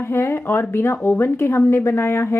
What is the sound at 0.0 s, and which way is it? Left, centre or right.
A woman's voice, left.